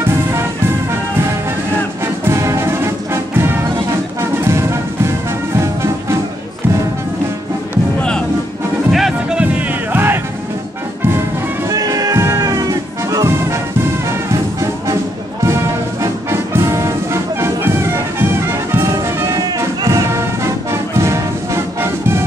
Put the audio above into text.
Erste Kompanie, halt!